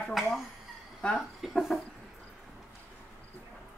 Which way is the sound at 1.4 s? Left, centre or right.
Centre.